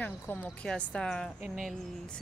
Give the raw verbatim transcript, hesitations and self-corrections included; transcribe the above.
Como que hasta en el